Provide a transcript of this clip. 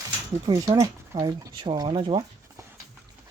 이풍이 시원해. 아이고, 시원하 좋아.